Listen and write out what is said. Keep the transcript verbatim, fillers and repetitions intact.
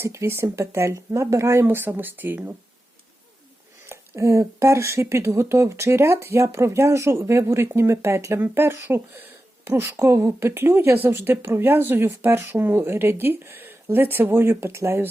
Вісім петель. Набираємо самостійно. Перший підготовчий ряд я пров'яжу виворітніми петлями. Першу пружкову петлю я завжди пров'язую в першому ряді лицевою петлею.